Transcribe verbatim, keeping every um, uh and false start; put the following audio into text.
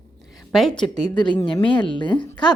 പയച്ചിട്ട് ഇതിൽ ഇഞ്ഞ മേലിൽ.